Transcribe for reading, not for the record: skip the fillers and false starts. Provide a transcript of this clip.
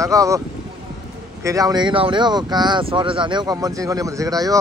अब फेरि आउने कि नआउने हो, अब कहाँ सरेर जाने हो, कम्पनी चेन्ज गर्ने भन्दैछ केटा यो।